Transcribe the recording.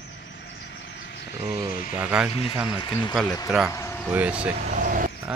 আৰু জাগাখিনি চা না কেনেকুৱা লেতেৰা হৈ আছে।